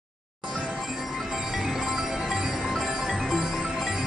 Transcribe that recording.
(no speech)